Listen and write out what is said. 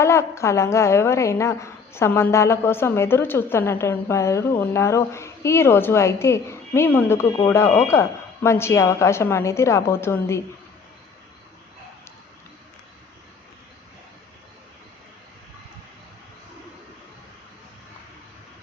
చాలా కాలంగా ఎవరైనా సంబంధాల కోసం ఎదురు చూస్తున్నటువంటి వారు ఉన్నారో ఈరోజు అయితే మీ ముందుకు కూడా ఒక మంచి అవకాశం అనేది రాబోతుంది.